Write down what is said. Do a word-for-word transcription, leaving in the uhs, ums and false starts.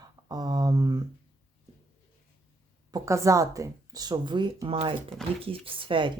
ам, показати, що ви маєте в якійсь сфері.